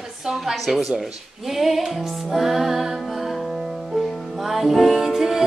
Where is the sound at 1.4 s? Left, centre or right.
Centre.